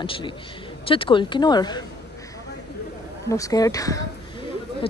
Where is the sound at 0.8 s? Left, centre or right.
Centre.